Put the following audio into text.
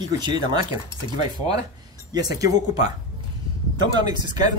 Que eu tirei da máquina, essa aqui vai fora e essa aqui eu vou ocupar. Então, meu amigo, se inscreve.